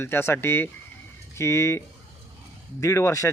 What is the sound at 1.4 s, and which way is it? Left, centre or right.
A man's voice, left.